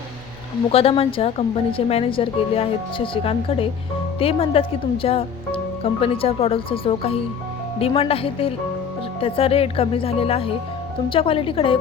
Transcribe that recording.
मुकादमांच्या कंपनीचे मॅनेजर गेले आहेत शशिकांतकडे. ते म्हणतात की तुमच्या कंपनीच्या प्रॉडक्टचा जो काही डिमांड आहे ते त्याचा रेट कमी झालेला आहे. तुमच्या क्वालिटीकडे.